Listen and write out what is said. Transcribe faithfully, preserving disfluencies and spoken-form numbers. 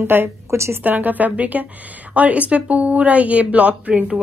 Type कुछ इस तरह का फैब्रिक है और इस पे पूरा ये ब्लॉक प्रिंट हुआ।